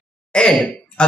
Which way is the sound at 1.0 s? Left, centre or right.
Left.